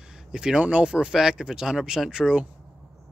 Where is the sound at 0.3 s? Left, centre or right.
Centre.